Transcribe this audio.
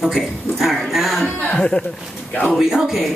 Okay, all right. Okay.